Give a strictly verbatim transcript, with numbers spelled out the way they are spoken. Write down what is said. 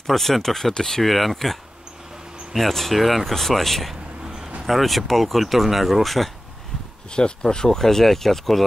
Процентов, что это северянка. Нет, северянка слаще. Короче, полукультурная груша. Сейчас спрошу хозяйки, откуда.